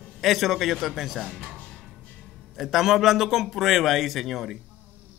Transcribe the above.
Eso es lo que yo estoy pensando. Estamos hablando con prueba ahí, señores.